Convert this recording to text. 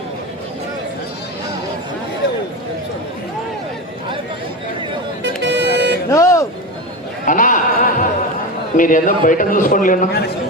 అన్నా మీరు ఏదో బయట చూసుకోండి.